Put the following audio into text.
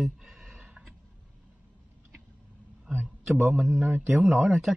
Cho bộ mình chịu không nổi rồi, chắc.